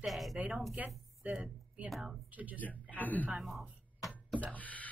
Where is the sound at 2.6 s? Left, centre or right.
Left.